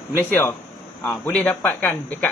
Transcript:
Malaysia. Boleh dapatkan dekat.